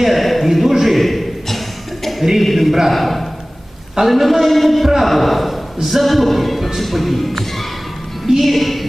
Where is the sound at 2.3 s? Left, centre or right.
Centre.